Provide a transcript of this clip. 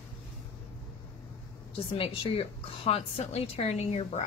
Just make sure you're constantly turning your brush.